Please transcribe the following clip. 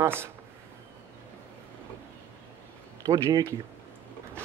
Massa. Todinho aqui.